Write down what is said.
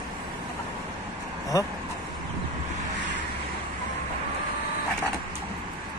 ها.